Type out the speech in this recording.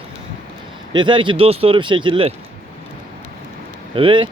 Yeter ki dost doğru bir şekilde ve